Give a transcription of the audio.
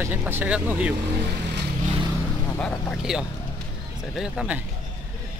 A gente tá chegando no rio. A vara tá aqui, ó. Cerveja também.